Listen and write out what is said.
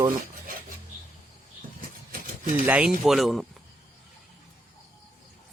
തോന്നും, ലൈൻ പോലെ തോന്നും.